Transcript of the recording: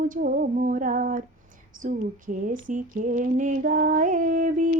જો મોરાર. સુખે શીખે ને ગાયે.